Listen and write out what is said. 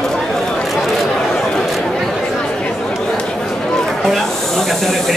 Ahora, ¿no?, que hace referencia.